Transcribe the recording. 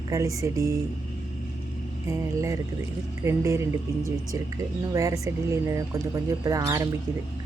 தக்காளி செடி எல்லாம் இருக்குது. இது ரெண்டே ரெண்டு பிஞ்சு வச்சுருக்கு. இன்னும் வேறு செடியில் கொஞ்சம் கொஞ்சம் இப்போ தான் ஆரம்பிக்குது.